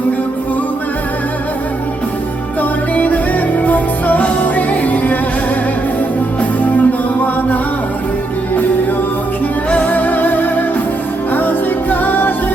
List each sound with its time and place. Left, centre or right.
2.6 s music: left
6.6 s music: left
9.6 s music: left